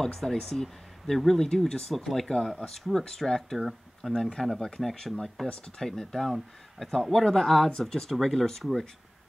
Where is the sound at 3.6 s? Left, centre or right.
Centre.